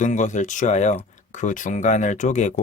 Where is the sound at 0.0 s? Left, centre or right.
Left.